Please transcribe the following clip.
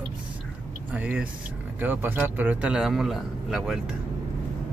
Ups, ahí es, me acabo de pasar, pero ahorita le damos la vuelta.